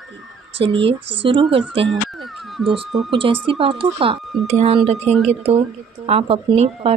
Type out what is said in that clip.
चलिए शुरू करते हैं। दोस्तों, कुछ ऐसी बातों का ध्यान रखेंगे तो आप अपनी।